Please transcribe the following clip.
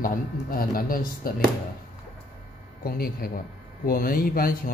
南端式的那个光电开关。我们一般情况。